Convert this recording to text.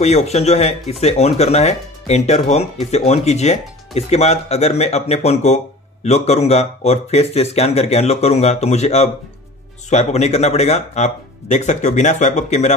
ये ऑप्शन जो है इसे ऑन करना है, एंटर होम, इसे ऑन कीजिए। इसके बाद अगर मैं अपने फोन को लॉक करूंगा और फेस से स्कैन करके अनलॉक करूंगा तो मुझे अब स्वाइप अप नहीं करना पड़ेगा। आप देख सकते हो बिना स्वाइप अप के मेरा